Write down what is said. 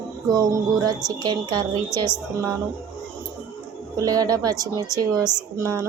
గోంగూర chicken curry చేస్తున్నాను. ఉల్లిగడ్డ, పచ్చిమిర్చి కోసుకున్నాను.